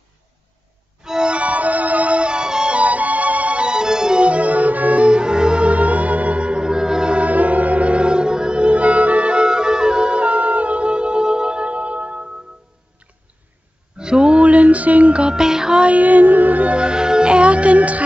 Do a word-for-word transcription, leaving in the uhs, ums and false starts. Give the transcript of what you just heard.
Solen synker bag højen, er den.